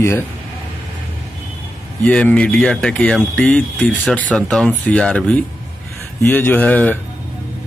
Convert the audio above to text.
है। ये MediaTek MT6357 CRV, ये जो है।